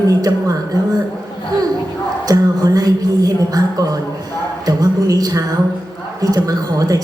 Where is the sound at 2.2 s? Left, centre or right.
Right.